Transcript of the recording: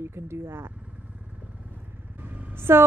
You can do that. So